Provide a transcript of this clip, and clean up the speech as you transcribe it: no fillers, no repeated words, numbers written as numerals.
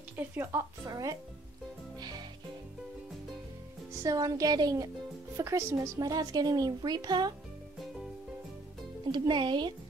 If you're up for it. So I'm getting, for Christmas, my dad's getting me Reaper and May.